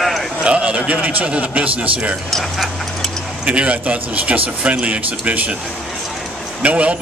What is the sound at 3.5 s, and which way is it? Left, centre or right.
Speech, right.